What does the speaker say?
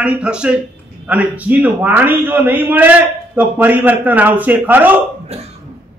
થશે. અને જીન વાણી જો નહીં મળે તો પરિવર્તન આવશે ખરું?